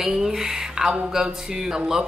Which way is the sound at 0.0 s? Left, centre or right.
Centre.